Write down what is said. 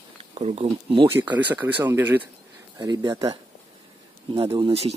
Кругом мухи, крыса, крыса, он бежит. Ребята, надо уносить.